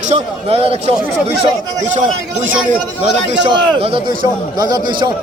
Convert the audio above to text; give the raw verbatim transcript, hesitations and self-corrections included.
একশো, নয় হাজার একশো, দুইশো, দুইশো, দুইশো, নয় হাজার দুইশো, নয় হাজার দুইশো, নয় হাজার দুইশো।